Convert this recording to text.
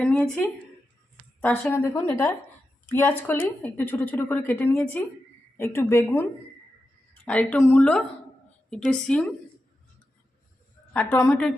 নিয়েছি। তার সঙ্গে দেখুন এটা পেঁয়াজ কলি একটু ছোটো ছোটো করে কেটে নিয়েছি, একটু বেগুন আর একটু মূলো, একটু শিম আর টমেটো।